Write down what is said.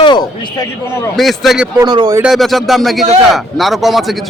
20 থেকে 15। 20 থেকে 15, এটাই বেচার দাম নাকি চাচা? না আরো কম আছে কিছু?